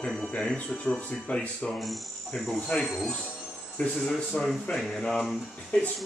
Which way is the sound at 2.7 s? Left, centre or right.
Left.